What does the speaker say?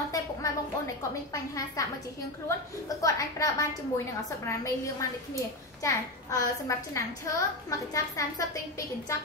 តែពុកម៉ែបងប្អូនដែលគាត់មានបញ្ហាស្លាកមកជាហៀងខ្លួនក៏គាត់អាចប្រើបានជាមួយនឹងឱសថបុរាណមេលឿងបានដូចគ្នាចា។ សម្រាប់ចំណាំងឈើមួយកញ្ចប់30ទិញ2កញ្ចប់។